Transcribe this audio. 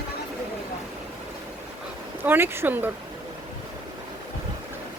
অনেক সুন্দর।